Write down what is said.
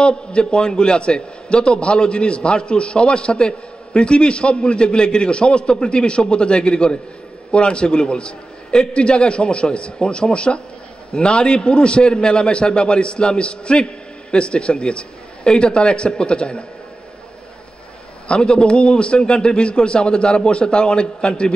যে পয়েন্টগুলি আছে, যত ভালো জিনিস, ভার্চু, সবার সাথে পৃথিবীর সবগুলি যেগুলো এগ্রি করে, সমস্ত পৃথিবীর সভ্যতা যা এগ্রি করে, কোরআন সেগুলো বলছে। একটি জায়গায় সমস্যা হয়েছে। কোন সমস্যা? নারী পুরুষের মেলামেশার ব্যাপার ইসলাম স্ট্রিক্ট রেস্ট্রিকশন দিয়েছে, এইটা তারা অ্যাকসেপ্ট করতে চায় না। আমি তো বহু western country visit করেছি, আমাদের যারা বসে তারা অনেক কান্ট্রি।